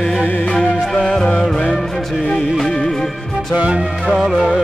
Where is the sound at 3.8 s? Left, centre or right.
Centre.